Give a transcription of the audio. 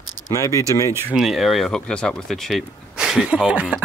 Maybe Dimitri from the area hooked us up with a cheap, cheap Holden.